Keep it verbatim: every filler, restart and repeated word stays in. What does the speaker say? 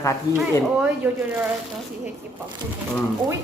คะที่ ไม่ เอ็น โอ้ยโยโยโยน้องสีเฮคลิปขอบคุณ อืม อุ้ย